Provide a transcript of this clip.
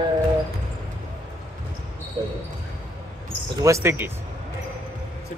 Του West Eagle.